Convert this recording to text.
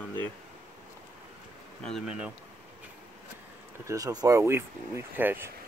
There, another minnow. Because so far we've catch.